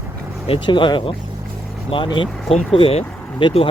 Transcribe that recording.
예측하여 많이 공포에 매도할.